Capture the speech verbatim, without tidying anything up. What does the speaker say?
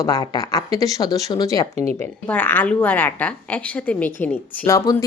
বা আটা, আপনাদের সদস্য অনুযায়ী আপনি নেবেন। এবার আলু আর আটা একসাথে মেখে নিচ্ছি। লবণ।